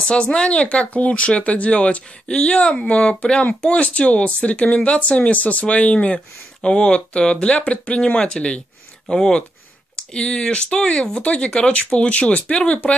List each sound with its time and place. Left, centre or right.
0.1 s speech: left